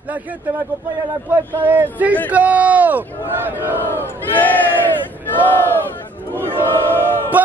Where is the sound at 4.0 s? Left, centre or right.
Left.